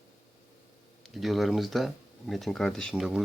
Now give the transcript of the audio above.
Videolarımızda Metin kardeşim de burada.